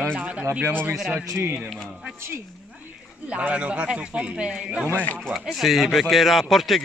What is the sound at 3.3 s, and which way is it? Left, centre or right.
Speech, right.